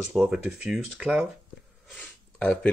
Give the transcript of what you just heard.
It's more of a diffused cloud. I've been